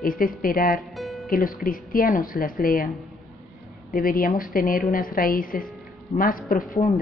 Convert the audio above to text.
Es de esperar que los cristianos las lean. Deberíamos tener unas raíces más profundas.